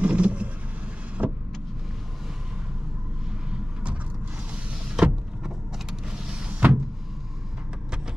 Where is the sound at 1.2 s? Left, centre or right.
Right.